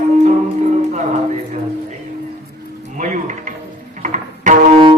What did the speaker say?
चढून चढून का राहते त्यांचा मयूर.